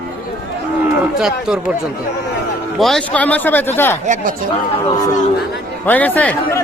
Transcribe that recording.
75 পর্যন্ত। বয়স কয় মাস হবে চাচা? 1 বছর। হয়ে গেছে?